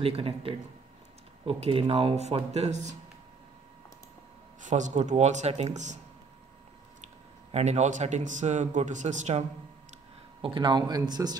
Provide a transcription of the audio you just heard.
Connected. Okay, now for this, first go to all settings, and in all settings go to system. Okay, now in system